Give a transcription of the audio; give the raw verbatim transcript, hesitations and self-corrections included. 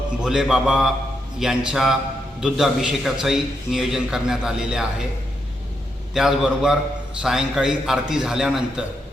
भोले बाबा यांच्या दुग्ध अभिषेकाचंही नियोजन करण्यात आलेले आहे. त्याचबरोबर सायंकाळी आरती झाल्यानंतर.